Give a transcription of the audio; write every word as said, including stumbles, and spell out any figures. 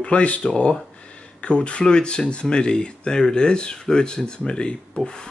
Play Store called FluidSynth MIDI. There it is, FluidSynth MIDI. Boof.